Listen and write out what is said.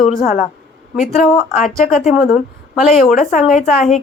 दूर झाला. मित्र हो, आजच्या कथेमधून मला एवढंच सांगायचं आहे.